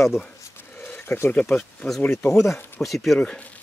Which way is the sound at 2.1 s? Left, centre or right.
Left.